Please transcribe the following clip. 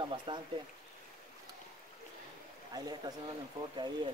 Bastante. Ahí les está haciendo un enfoque ahí.